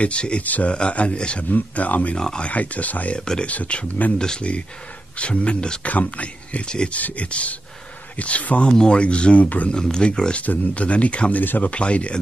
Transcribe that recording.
I mean, I hate to say it, but it's a tremendously tremendous company. It's far more exuberant and vigorous than any company that's ever played it.